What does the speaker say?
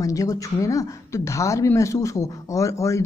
मंजे को छुए ना तो धार भी महसूस हो और।